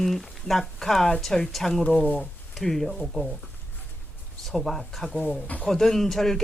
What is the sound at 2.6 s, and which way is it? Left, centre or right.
Speech, centre.